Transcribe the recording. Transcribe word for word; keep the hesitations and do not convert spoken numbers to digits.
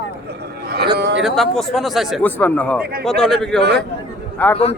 এটা- এটার দাম পঁচপান্ন চাইছেন? পঁচপান্ন, হ। কত হলে বিক্রি হবে? এখন।